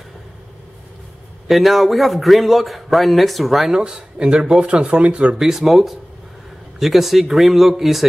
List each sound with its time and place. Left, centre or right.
1.5 s a man's voice: centre
3.7 s speech: centre
5.3 s a man's voice: centre